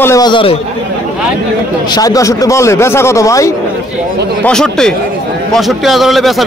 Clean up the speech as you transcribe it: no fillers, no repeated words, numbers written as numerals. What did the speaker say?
বলে বাজারে? 60-62 বলে। বেচা কত ভাই? 65। 65,000 হলে বেচা।